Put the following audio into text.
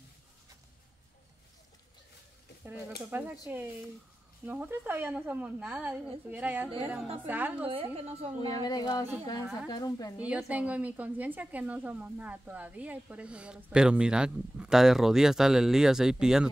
Pero lo que pasa es que nosotros todavía no somos nada, dijo, estuviera ya fuéramos algo, ¿sí? Que no somos nada Voy a haber llegado a su casa a sacar un permiso. Y yo tengo en mi conciencia que no somos nada todavía y por eso yo lo estoy Pero mira, está de rodillas, está el Elías ahí pidiendo.